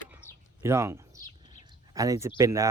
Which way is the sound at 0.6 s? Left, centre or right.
Centre.